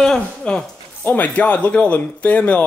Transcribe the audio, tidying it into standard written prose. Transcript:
Oh my God, look at all the fan mail.